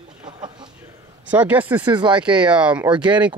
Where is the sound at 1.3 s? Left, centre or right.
Centre.